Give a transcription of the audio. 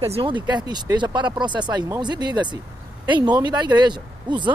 E onde quer que esteja para processar irmãos e diga-se, em nome da igreja, usando